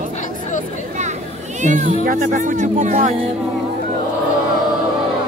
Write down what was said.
Я тебе хочу побачити.